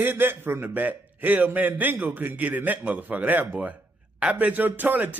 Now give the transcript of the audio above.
Hit that from the back. Hell, Mandingo couldn't get in that motherfucker, that boy. I bet your toilet.